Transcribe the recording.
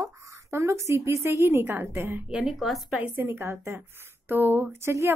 तो हम लोग सीपी से ही निकालते हैं, यानी कॉस्ट प्राइस से निकालते हैं। तो चलिए।